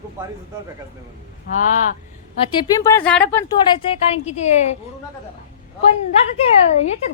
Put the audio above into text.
पाणी सुद्धा फेकायचं नाही म्हणून. हा, ते पिंपळ झाड पण तोडायचंय, कारण की ते तोडू नका त्याला. पण दादा, ते येतात.